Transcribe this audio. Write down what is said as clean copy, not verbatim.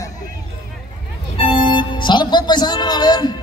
Sale pues, paisano, a ver.